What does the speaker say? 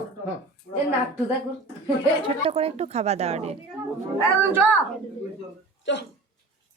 ছোট্ট করে একটু খাওয়া দাওয়ারের।